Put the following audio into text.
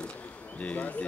des